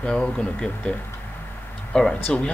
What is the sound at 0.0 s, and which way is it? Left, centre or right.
Speech, centre.